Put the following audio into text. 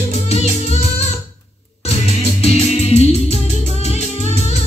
நீ வருவாயா?